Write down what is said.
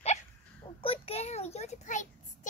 Good girl, you're to play.